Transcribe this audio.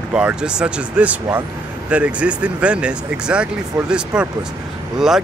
Barges such as this one that exist in Venice exactly for this purpose.